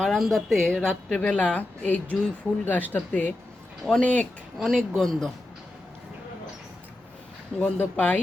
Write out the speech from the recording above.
বারান্দাতে রাত্রেবেলা এই জুঁই ফুল গাছটাতে অনেক অনেক গন্ধ গন্ধ পাই।